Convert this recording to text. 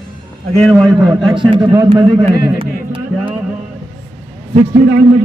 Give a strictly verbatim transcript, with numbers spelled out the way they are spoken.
Again white ball, action तो बहुत मजे का है। क्या सिक्सटी नाइन।